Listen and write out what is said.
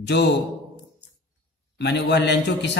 जो माने वह लेंचो किसान।